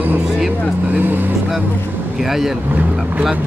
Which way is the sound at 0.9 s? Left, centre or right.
Right.